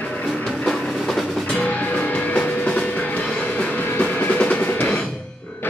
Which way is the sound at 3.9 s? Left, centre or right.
Left.